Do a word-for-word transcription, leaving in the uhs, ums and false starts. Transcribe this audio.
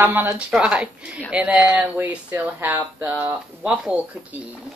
I'm gonna try. Yeah. And then we still have the waffle cookie.